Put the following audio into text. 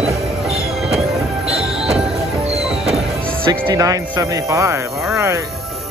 69.75. All right.